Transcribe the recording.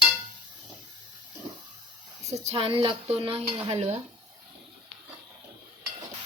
असं छान लागतो ना हे हलवा.